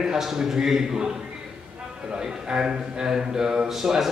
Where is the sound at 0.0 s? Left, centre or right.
Centre.